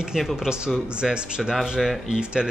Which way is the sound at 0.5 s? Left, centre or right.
Centre.